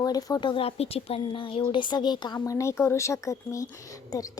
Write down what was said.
आवड फोटोग्राफीची, पण एवढे सगळे कामं नाही करू शकत मी तर.